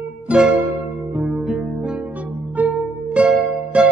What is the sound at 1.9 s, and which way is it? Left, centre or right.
Music, right.